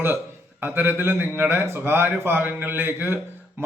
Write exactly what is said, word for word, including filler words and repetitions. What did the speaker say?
അത്തരത്തിൽ നിങ്ങളുടെ സ്വകാര്യ ഭാഗങ്ങളിലേക്ക്.